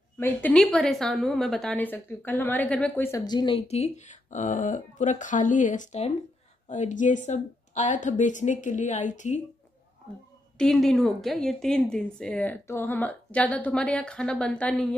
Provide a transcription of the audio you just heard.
मैं इतनी परेशान हूँ, मैं बता नहीं सकती हूँ। कल हमारे घर में कोई सब्जी नहीं थी, पूरा खाली है स्टैंड, और ये सब आया था बेचने के लिए, आई थी। 3 दिन हो गया, ये 3 दिन से है। तो हम ज़्यादा तो हमारे यहाँ खाना बनता नहीं है।